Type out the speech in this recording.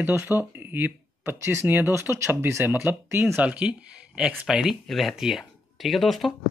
दोस्तों ये 25 नहीं है दोस्तों, 26 है, मतलब 3 साल की एक्सपायरी रहती है। ठीक है दोस्तों।